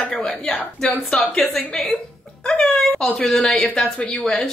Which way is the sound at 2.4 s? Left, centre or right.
Centre.